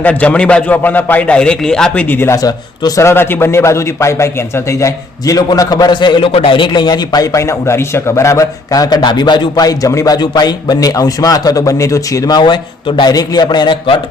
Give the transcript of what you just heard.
કે જમણી બાજુ આપણને પાઈ ડાયરેક્ટલી આપી દીધેલા છે, તો સરળતાથી બંને બાજુથી પાઈ પાઈ કેન્સલ થઈ જાય. જે લોકોને ખબર હશે એ લોકો ડાયરેક્ટલી અહીંયાથી પાઈ પાઈના ઉડાડી શકે, બરાબર? કારણ કે ડાબી બાજુ પાઈ, જમણી બાજુ પાઈ, બંને અંશમાં અથવા તો બંને જો છેદમાં હોય તો ડાયરેક્ટલી આપણે એને કટ.